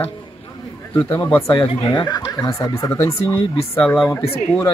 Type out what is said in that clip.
Terutama buat saya juga ya, karena saya bisa datang di sini, bisa lawan Persipura.